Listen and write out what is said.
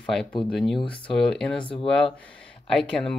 If I put the new soil in as well, I can